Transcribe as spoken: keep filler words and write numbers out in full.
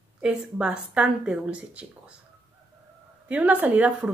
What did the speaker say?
Es bastante dulce, chicos. Tiene una salida frutal.